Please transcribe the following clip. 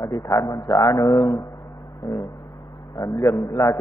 อธิษฐานพรรษาหนึ่ง เรื่องราช